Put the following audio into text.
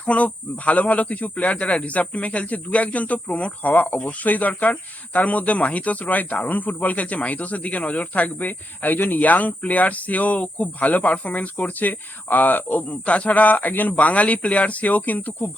এখনও ভালো ভালো কিছু প্লেয়ার যারা রিজার্ভ টিমে খেলছে, দু একজন তো প্রমোট হওয়া অবশ্যই দরকার। তার মধ্যে মহিতোষ রয় দারুণ ফুটবল খেলছে, মাহিতোষের দিকে নজর থাকবে। একজন ইয়াং প্লেয়ার, সেও খুব ভালো পারফরমেন্স করছে। তাছাড়া একজন বাঙালি প্লেয়ার, সেও কিন্তু খুব